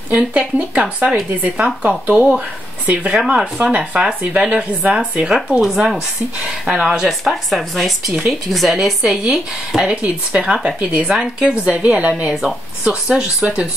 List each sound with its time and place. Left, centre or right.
0.1 s speech: right
5.6 s speech: centre